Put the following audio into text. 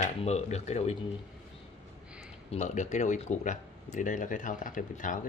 Mở được cái đầu in cũ ra. Thì đây là cái thao tác để mình tháo cái.